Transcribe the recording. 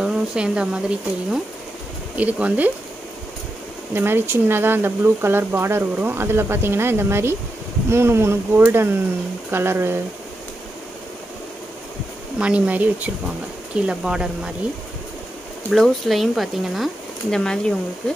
சேர்ந்த மாதிரி தெரியும். இதுக்கு வந்து இந்த மாதிரி சின்னதாக அந்த blue colour border வரும். அதில் பார்த்தீங்கன்னா இந்த மாதிரி மூணு மூணு கோல்டன் கலரு மணி மாதிரி வச்சுருப்பாங்க கீழே பார்டர் மாதிரி. ப்ளவுஸ்லையும் பார்த்தீங்கன்னா இந்த மாதிரி உங்களுக்கு.